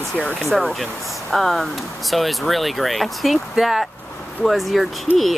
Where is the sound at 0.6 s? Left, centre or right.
Centre.